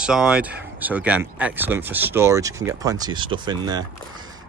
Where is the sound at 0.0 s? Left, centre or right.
Centre.